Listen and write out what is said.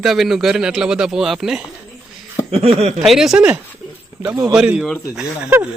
ગીતાબેનનું ઘર ને આટલા બધા પૌવા આપને થઈ રહેશે ને ડબ્બો ભરી. વર્ષે ઝેણા નથી.